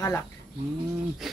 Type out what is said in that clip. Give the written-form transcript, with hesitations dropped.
Alak.